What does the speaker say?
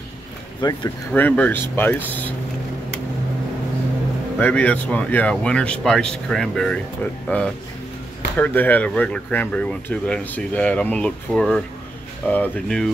I think the cranberry spice. Maybe that's one, yeah, winter spiced cranberry. But I heard they had a regular cranberry one too, but I didn't see that. I'm gonna look for the new